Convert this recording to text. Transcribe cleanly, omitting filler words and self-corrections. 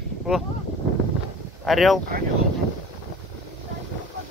О, орел.